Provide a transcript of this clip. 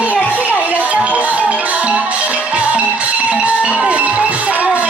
มียที่ไหนล่ะเจ้าคุณ ตื่นเต้นจังเลย